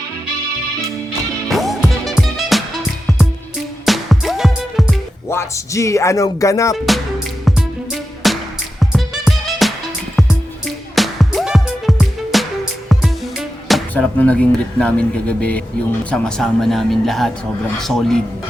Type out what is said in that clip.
Watch G, anong ganap? Sarap na naging trip namin kagabi, yung sama-sama namin lahat, sobrang solid.